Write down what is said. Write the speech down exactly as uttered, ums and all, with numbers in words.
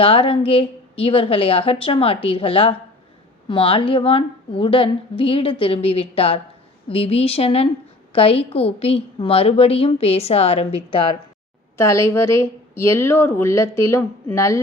யாரங்கே? இவர்களை அகற்ற மாட்டீர்களா? மால்யவான் உடன் வீடு திரும்பிவிட்டார். விபீஷணன் கைகூப்பி மறுபடியும் பேச ஆரம்பித்தார். தலைவரே, எல்லோர் உள்ளத்திலும் நல்ல.